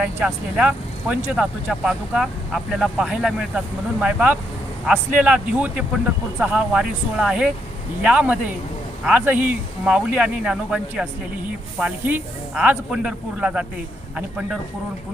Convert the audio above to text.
यांच्या असलेल्या पंचधातूच्या पादुका आपल्याला पाहायला मिळतात. म्हणून मायबाप, असलेला देहू ते पंढरपूरचा हा वारी सोहळा आहे. यामध्ये आजही माऊली आणि ज्ञानोबांची असलेली ही पालखी आज पंढरपूरला जाते आणि पंढरपूरहून.